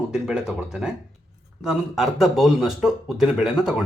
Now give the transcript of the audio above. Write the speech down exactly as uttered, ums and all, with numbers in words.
ಉದ್ದಿನಬೇಳೆ ತೊಗೊಳ್ತೇನೆ. ನಾನೊಂದು ಅರ್ಧ ಬೌಲ್ನಷ್ಟು ಉದ್ದಿನ ಬೇಳೆನ ತಗೊಂಡೆ.